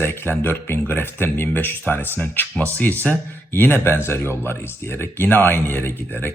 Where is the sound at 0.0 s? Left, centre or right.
Left.